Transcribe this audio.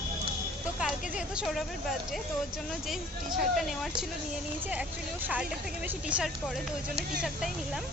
তো কালকে যেহেতু সৌরভের বার্থডে, তো ওর জন্য যে টি শার্টটা নেওয়ার ছিল নিয়ে নিয়েছে। অ্যাকচুয়ালি ও শার্টের থেকে বেশি টি শার্ট পরে, তো ওই জন্য টি শার্টটাই নিলাম।